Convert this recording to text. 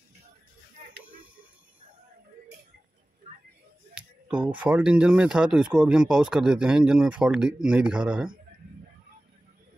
तो fault engine में था तो इसको अभी हम पॉज कर देते हैं, इंजन में फॉल्ट नहीं दिखा रहा है।